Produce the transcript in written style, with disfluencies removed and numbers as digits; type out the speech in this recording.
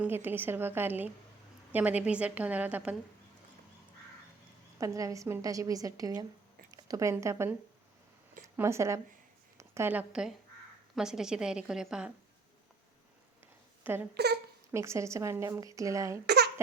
घेतलेली सर्व कारली यामध्ये भिजत ठेवणार आहोत आपण. 15-20 मिनटं अशी भिजत ठेवूया. तोपर्यंत आपण मसाला काय लागतो आहे, मसाल्याची तयारी करूया. पहा, तर मिक्सरचं भांडं घेतलेलं आहे.